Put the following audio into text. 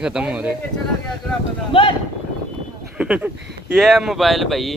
खत्म हो रहे। ये है मोबाइल भाई।